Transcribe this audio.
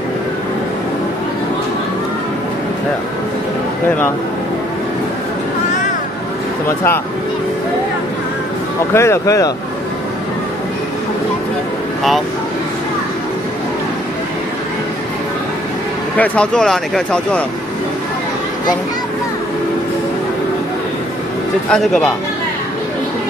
哎呀，可以吗？怎么插？哦，可以了，可以了。好，你可以操作了，你可以操作了。就按这个吧。